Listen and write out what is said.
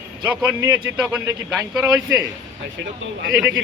যখন নিয়েছি তখন এটা কি ব্লাইন্ড করা হয়েছে? সেটা তো এটা কি?